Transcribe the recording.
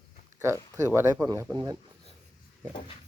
ก็ถือว่าได้ผลครับเพื่อนๆ